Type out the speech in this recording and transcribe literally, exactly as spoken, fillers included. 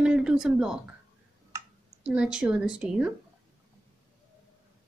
Similar to some block. Let's show this to you.